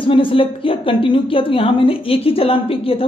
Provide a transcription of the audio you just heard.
मैंने सेलेक्ट किया, कंटिन्यू किया, तो यहाँ मैंने एक ही चालान पे किया था।